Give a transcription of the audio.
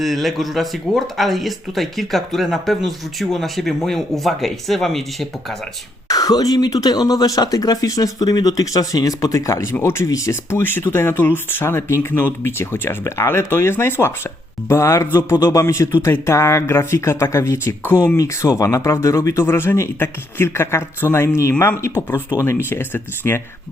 Lego Jurassic World, ale jest tutaj kilka, które na pewno zwróciło na siebie moją uwagę i chcę wam je dzisiaj pokazać. Chodzi mi tutaj o nowe szaty graficzne, z którymi dotychczas się nie spotykaliśmy. Oczywiście, spójrzcie tutaj na to lustrzane, piękne odbicie chociażby, ale to jest najsłabsze. Bardzo podoba mi się tutaj ta grafika, taka, wiecie, komiksowa. Naprawdę robi to wrażenie i takich kilka kart co najmniej mam i po prostu one mi się estetycznie